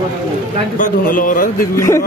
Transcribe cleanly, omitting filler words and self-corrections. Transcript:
Ba dun lo ra de.